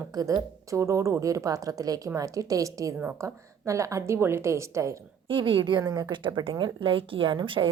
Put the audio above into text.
നമുക്കിത് ചൂടോടുകൂടി ഒരു പാത്രത്തിലേക്ക് മാറ്റി ടേസ്റ്റ് ചെയ്ത് നോക്കാം. നല്ല അടിപൊളി ടേസ്റ്റായിരുന്നു. ഈ വീഡിയോ നിങ്ങൾക്ക് ഇഷ്ടപ്പെട്ടെങ്കിൽ ലൈക്ക് ചെയ്യാനും ഷെയർ.